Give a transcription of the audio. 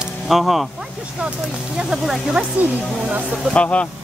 Ага. Батюшка той, я забула, як Василій був у нас. Ага.